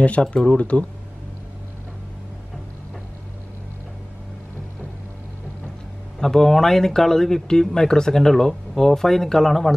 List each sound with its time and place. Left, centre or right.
0.0 s speech: centre
6.1 s speech: centre